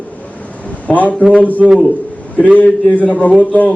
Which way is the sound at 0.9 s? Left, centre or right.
Left.